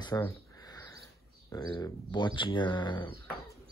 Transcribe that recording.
Sabe? Botinha.